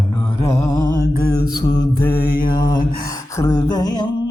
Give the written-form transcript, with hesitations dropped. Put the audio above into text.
അനുരാഗസുധയാൽ ഹൃദയം.